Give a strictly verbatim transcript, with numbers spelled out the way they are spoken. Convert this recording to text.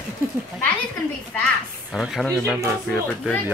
Maddie's gonna be fast. I don't kind of remember if we ever did.